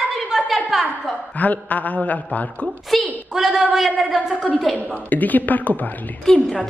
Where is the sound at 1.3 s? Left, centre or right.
Left.